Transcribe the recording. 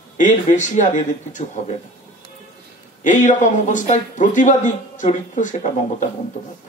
এর বেশি আর এদের কিছু হবে না। এই রকম অবস্থায় প্রতিবাদী চরিত্র সেটা মমতা বন্দ্যোপাধ্যায়।